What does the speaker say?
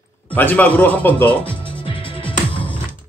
마지막으로 한 번 더.